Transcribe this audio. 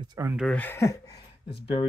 It's under, it's buried.